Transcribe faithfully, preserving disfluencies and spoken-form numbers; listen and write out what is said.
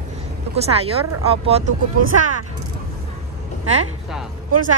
Tuku sayur apa tuku pulsa? Eh? Pulsa. Pulsa.